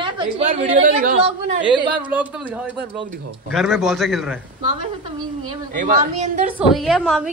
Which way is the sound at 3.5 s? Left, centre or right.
Centre.